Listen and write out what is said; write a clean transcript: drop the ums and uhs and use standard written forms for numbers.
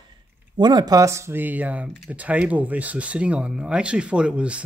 When I passed the table this was sitting on, I actually thought it was